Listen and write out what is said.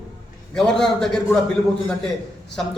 Governor దగ్గర కూడా bill పోతుందంటే.